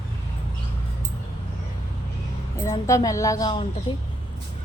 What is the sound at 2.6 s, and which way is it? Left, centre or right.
A woman's voice, centre.